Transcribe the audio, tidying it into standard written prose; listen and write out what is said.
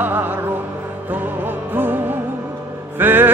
Totus.